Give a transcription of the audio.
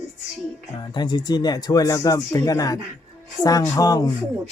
ท่านฉือจี้เนี่ยช่วยแล้วก็ถึงขนาดสร้างห้อง